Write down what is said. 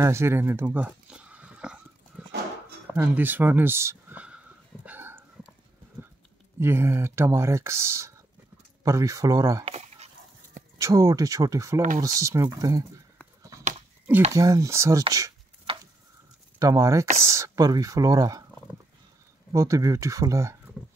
ऐसे रहने दूंगा। And this one is, ये है टमारेक्स परविफ्लोरा, छोटे छोटे फ्लावर्स इसमें उगते हैं। You can search Tamarix parviflora, बहुत ही ब्यूटीफुल है।